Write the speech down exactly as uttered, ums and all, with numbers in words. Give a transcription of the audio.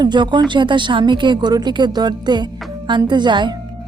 যখন সে তার স্বামীকে গরুটিকে ধরতে আনতে যায়।